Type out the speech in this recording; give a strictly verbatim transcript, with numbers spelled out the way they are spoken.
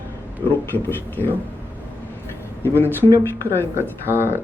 이렇게 보실게요. 이분은 측면 피크 라인까지 다.